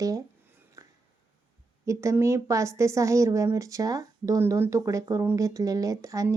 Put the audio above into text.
आहे. इथं मी 5 ते 6 हिरव्या मिरच्या 2-2 तुकडे करून घेतलेले आहेत आणि.